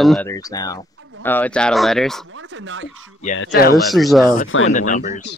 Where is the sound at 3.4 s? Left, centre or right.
Left.